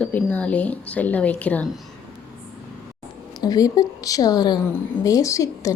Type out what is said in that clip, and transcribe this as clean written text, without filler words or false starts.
பின்னாலே செல்ல வைக்கிறான். விபச்சாரம், வேசித்தனம்.